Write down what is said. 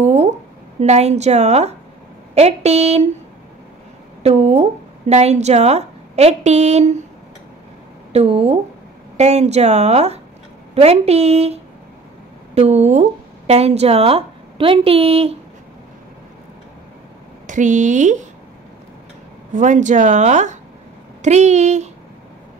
2 9 ja 18, 2 9 ja 18, 2 10 ja 20, 2 10 ja 20, 3 1 ja 3.